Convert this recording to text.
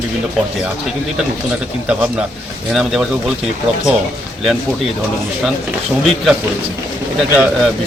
বিভিন্ন পর্যায়ে আছে, কিন্তু এটা নতুন একটা চিন্তা ভাবনা। এখানে আমি দেবাশবাবু বলেছি, প্রথম ল্যান্ডপোর্টে এই ধরনের অনুষ্ঠান শ্রমিকরা করেছে, এটা একটা।